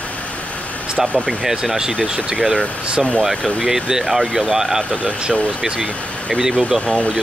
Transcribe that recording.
Stop bumping heads and actually did shit together somewhat, because we did argue a lot after the show. Was basically every day we'll go home, we